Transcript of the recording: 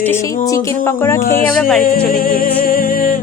সেই চিকেন পকোড়া খেয়ে আমরা বাড়িতে চলে গিয়েছি।